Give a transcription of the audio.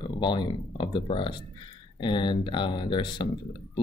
Volume of the breast, and there's some